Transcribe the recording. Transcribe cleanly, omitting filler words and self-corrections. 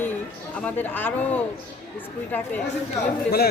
আমাদের আরও স্কুলটাকে।